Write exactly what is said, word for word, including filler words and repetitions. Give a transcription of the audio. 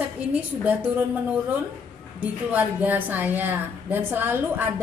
Resep ini sudah turun-menurun di keluarga saya dan selalu ada.